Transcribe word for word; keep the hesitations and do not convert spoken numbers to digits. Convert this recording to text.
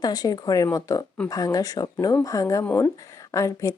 তাসের ঘরের মতো, ভাঙা স্বপ্ন, ভাঙা মন আর।